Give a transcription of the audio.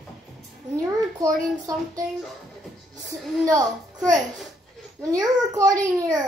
When you're recording something, no, Chris, when you're recording your